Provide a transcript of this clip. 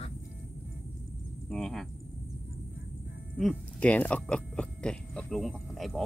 Nghe ha. Ừ. Kìa nó ực ực ực kìa. Ực luôn, để bỏ.